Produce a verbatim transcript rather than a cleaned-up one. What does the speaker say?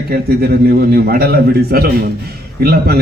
ಕೇಳ್ತಿದ್ದೀರ ನೀವು, ನೀವು ಮಾಡಲ್ಲ ಬಿಡಿ ಸರ್ ಅನ್ನೋನು. ಇಲ್ಲಪ್ಪ.